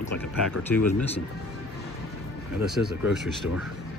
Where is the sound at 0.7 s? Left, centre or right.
Centre.